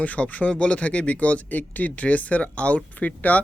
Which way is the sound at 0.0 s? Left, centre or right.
Left.